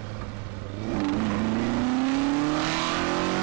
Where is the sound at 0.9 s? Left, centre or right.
Right.